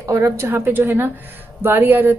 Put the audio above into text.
और अब जहाँ पे जो है ना बारी आ जाती।